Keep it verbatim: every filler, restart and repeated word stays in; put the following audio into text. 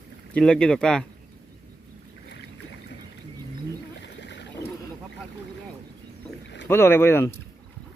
กินเลิกกี่ดอกตา บ่ดอกได้บ่นั่น